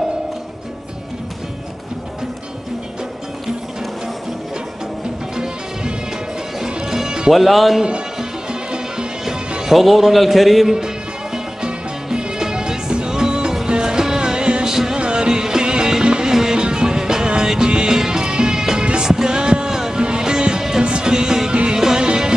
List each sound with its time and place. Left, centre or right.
5.3 s music: centre
7.3 s a man's voice: centre
8.2 s music: centre
9.6 s a man's voice: centre
11.3 s music: right
15.0 s music: right